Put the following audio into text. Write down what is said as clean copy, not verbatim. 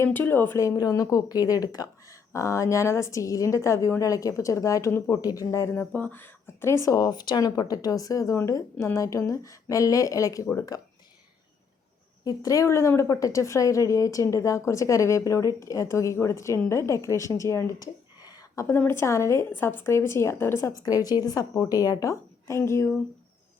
Medium to law ഫ്ലെയിമിലൊന്ന് cook ചെയ്തെടുക്കാം. ഞാനത് സ്റ്റീലിന്റെ തവി കൊണ്ട് ഇളക്കിയപ്പോൾ ചെറുതായിട്ടൊന്ന് പൊട്ടിയിട്ടുണ്ടായിരുന്നു. അപ്പോൾ അത്രയും സോഫ്റ്റാണ് പൊട്ടറ്റോസ്. അതുകൊണ്ട് നന്നായിട്ടൊന്ന് മെല്ലെ ഇളക്കി കൊടുക്കാം. ഇത്രയേ ഉള്ളൂ, നമ്മുടെ potato fry ready ആയിട്ടുണ്ട്. ഇതാ കുറച്ച് കറിവേപ്പിലോട് തൂക്കി കൊടുത്തിട്ടുണ്ട് ഡെക്കറേഷൻ ചെയ്യാൻ വേണ്ടിയിട്ട്. അപ്പോൾ നമ്മുടെ ചാനൽ സബ്സ്ക്രൈബ് ചെയ്യാത്തവർ സബ്സ്ക്രൈബ് ചെയ്ത് സപ്പോർട്ട് ചെയ്യാം കേട്ടോ. Thank.